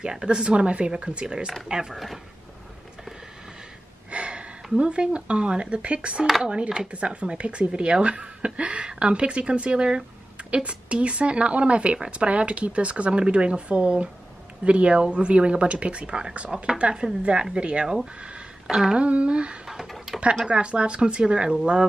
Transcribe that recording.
Yet, but this is one of my favorite concealers ever. Moving on, the Pixi, oh, I need to take this out for my Pixi video. Pixi concealer, it's decent, not one of my favorites, but I have to keep this because I'm going to be doing a full video reviewing a bunch of Pixi products, so I'll keep that for that video. Pat McGrath's Labs concealer, I love.